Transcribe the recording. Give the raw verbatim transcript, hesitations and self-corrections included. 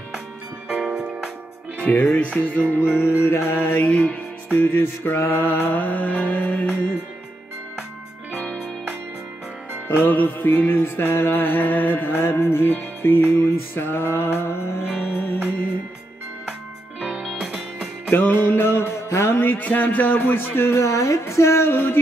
Cherish is the word I use to describe all the feelings that I have hiding here for you inside. Don't know how many times I wish that I had told you.